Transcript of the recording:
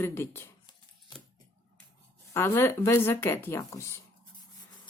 Вредить. Але без ракет якось.